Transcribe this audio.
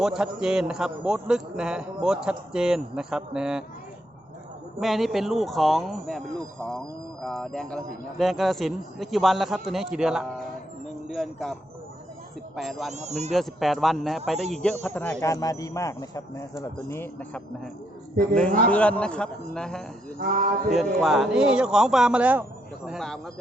ทชัดเจนนะครับ โบ๊ทลึกนะฮะโบ๊ทชัดเจนนะครับนะฮะ แม่นี่เป็นลูกของ แม่เป็นลูกของ แดงกาฬสินธุ์ครับ แดงกาฬสินธุ์ได้กี่วันแล้วครับตัวนี้กี่เดือนละ 1 เดือนกับ 18 วันครับ 1 เดือน 18 วันนะฮะไปได้อีกเยอะพัฒนาการมาดีมากนะครับนะฮะสำหรับตัวนี้นะครับนะฮะ1 เดือนนะครับนะฮะ เดือนกว่านี่เจ้าของฟาร์มมาแล้ว เจ้าของฟาร์มครับ